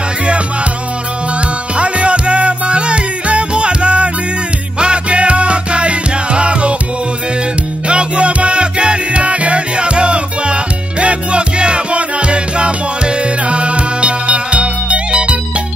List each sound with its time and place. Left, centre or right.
1.8 s music: right
7.9 s music: right